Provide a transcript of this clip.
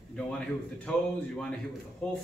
You don't want to hit with the toes, you want to hit with the whole